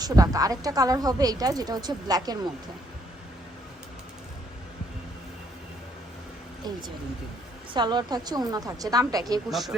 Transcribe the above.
টাকা। আরেকটা কালার হবে এটা, যেটা হচ্ছে ব্ল্যাকের মধ্যে। এই যে সালোয়ার থাকছে, ওড়না থাকছে। দামটা কি 2100?